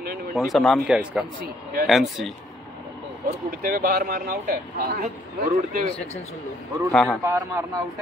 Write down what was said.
कौन सा नाम क्या है इसका? NC। और उड़ते हुए बाहर मारना आउट है। और उड़ते हुए इंस्ट्रक्शन सुन लो। और उड़ते हुए बाहर मारना आउट है।